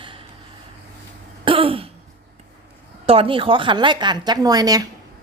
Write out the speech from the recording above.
ตอนนี้ขอขันรายการจักหน่อยเนี่ย